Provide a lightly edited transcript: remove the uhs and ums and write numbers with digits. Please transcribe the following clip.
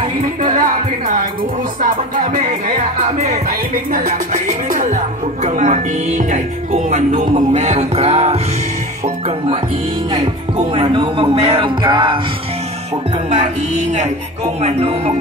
Tahimik na lang, pinag-uusapan kami, kaya kami tahimik na lang, tahimik na lang. Huwag kang maingay kung ano mang meron ka. Huwag kang maingay kung ano mang meron ka. Huwag kang maingay kung ano mang